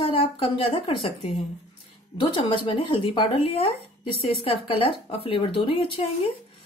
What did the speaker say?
आप कम ज़्यादा कर सकते हैं। 2 चम्मच मैंने हल्दी पाउडर लिया है, जिससे इसका कलर और फ्लेवर दोनों ही अच्छे आएंगे।